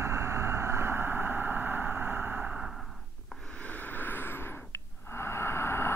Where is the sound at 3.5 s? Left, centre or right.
Left.